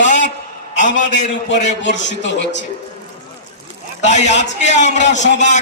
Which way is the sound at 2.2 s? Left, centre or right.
Left.